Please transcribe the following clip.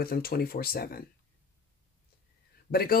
With them 24/7. But it goes